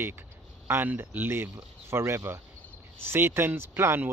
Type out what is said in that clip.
And live forever. Satan's plan.